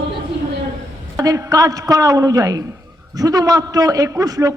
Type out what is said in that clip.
তাদের কাজ করা অনুযায়ী শুধুমাত্র 21 লক্ষ।